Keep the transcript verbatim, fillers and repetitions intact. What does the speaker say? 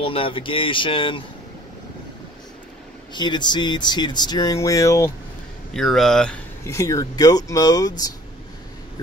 Navigation, heated seats, heated steering wheel, your, uh, your goat modes.